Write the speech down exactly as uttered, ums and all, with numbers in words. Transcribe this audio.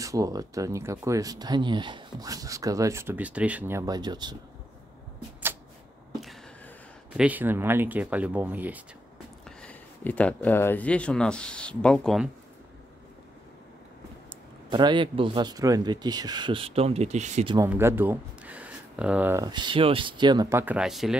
Шло. Это никакое здание, можно сказать, что без трещин не обойдется. Трещины маленькие по-любому есть. Итак, здесь у нас балкон. Проект был построен в две тысячи шестом — две тысячи седьмом году. Все стены покрасили.